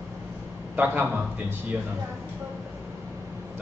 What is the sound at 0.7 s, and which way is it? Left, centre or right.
Speech, right.